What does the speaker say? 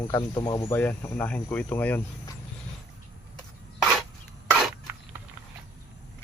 Kanto, mga kababayan. Unahin ko ito ngayon.